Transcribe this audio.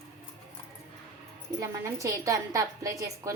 ఇలా మనం చేతితో అంతా అప్లై చేసుకొని.